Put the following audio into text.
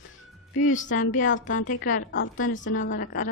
Bir üstten bir alttan tekrar alttan üstten alarak.